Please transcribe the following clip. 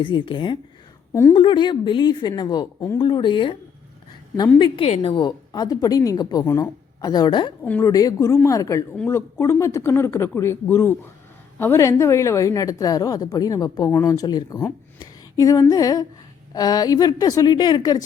பேசியிருக்கேன். உங்களுடைய பிலீஃப் என்னவோ, உங்களுடைய நம்பிக்கை என்னவோ அதுபடி நீங்கள் போகணும். அதோட உங்களுடைய குருமார்கள், உங்களுக்கு குடும்பத்துக்குன்னு இருக்கக்கூடிய குரு, அவர் எந்த வழியில் வழி நடத்துகிறாரோ அதுபடி நம்ம போகணும்னு சொல்லியிருக்கோம். இது வந்து இவர்கிட்ட சொல்லிகிட்டே இருக்கிற.